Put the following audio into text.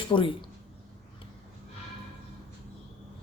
Puri.